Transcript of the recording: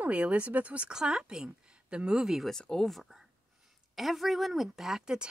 Elizabeth was clapping. The movie was over. Everyone went back to